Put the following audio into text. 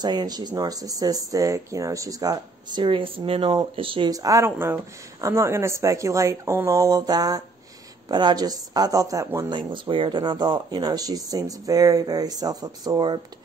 Saying she's narcissistic, you know, she's got serious mental issues. I don't know. I'm not going to speculate on all of that. But I thought that one thing was weird, and I thought, you know, she seems very, very self-absorbed.